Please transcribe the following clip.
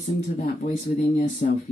Listen to that voice within yourself.